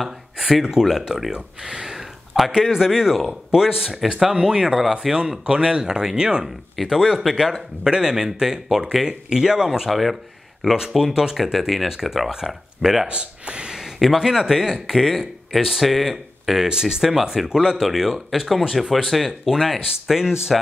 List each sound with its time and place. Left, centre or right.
0.0 s a man's voice: centre
4.6 s a man's voice: centre
6.4 s a man's voice: centre
9.8 s a man's voice: centre
13.1 s a sound: right
13.9 s a man's voice: centre
16.6 s a man's voice: centre